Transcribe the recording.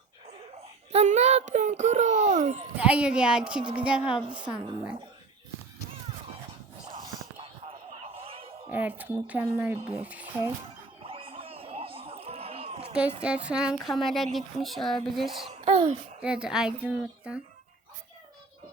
Lan ne yapıyorsun kral? Hayır ya, çizgide kaldı sandım ben. Evet, mükemmel bir şey. Arkadaşlar, şu an kamera gitmiş olabilir. Evet. Biraz aydınlıktan.